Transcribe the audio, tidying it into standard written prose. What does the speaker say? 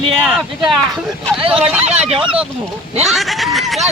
લ્યા. ભીખા, વળી ક્યાં જતો તું? હે? ક્યાં?